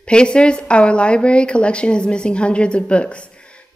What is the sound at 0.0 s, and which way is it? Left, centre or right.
A woman's voice, centre.